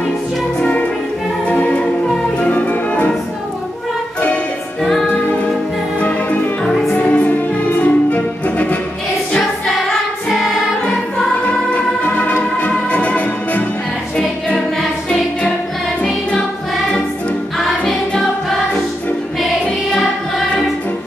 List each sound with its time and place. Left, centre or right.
1.5 s music: left
5.9 s music: left
6.6 s music: centre
7.0 s music: left
9.7 s music: centre
11.4 s music: left
16.0 s music: centre
17.6 s music: centre